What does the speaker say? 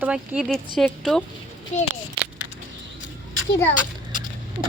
তোমায় কি দিচ্ছি একটু? কি দাও?